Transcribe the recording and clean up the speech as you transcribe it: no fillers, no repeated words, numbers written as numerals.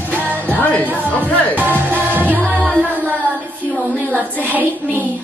Nice, okay. You want my love if you only love to hate me.